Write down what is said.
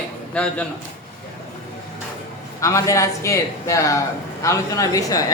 দেওয়ার জন্য। আমাদের আজকের আলোচনার বিষয়।